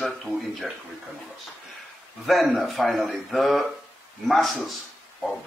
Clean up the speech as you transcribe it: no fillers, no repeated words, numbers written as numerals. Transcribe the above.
To inject with cannulas. Then finally the muscles of